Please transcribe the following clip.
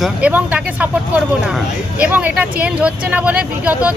এবং তাকে সাপোর্ট করব না। এবং এটা চেঞ্জ হচ্ছে না বলে বিগত